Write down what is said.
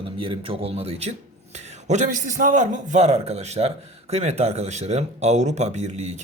Yerim çok olmadığı için. Hocam istisna var mı? Var arkadaşlar. Kıymetli arkadaşlarım, Avrupa Birliği.